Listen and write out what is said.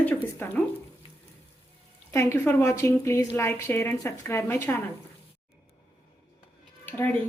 చూపిస్తాను. Thank you for watching. Please like, share and subscribe my channel. Ready.